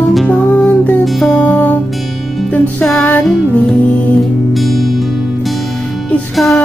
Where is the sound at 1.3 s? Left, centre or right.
Left.